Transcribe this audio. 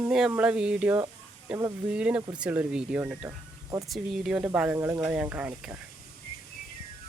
ഇന്ന് നമ്മളെ വീഡിയോ നമ്മളെ വീടിനെ കുറിച്ചുള്ളൊരു വീഡിയോ ആണ് കേട്ടോ. കുറച്ച് വീഡിയോന്റെ ഭാഗങ്ങൾ നിങ്ങളെ ഞാൻ കാണിക്കാം.